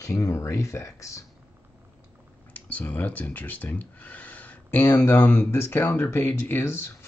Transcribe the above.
King Wraithex. So that's interesting. And this calendar page is